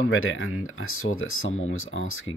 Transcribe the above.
On Reddit, and I saw that someone was asking